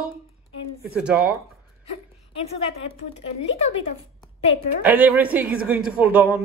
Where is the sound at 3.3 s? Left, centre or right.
Left.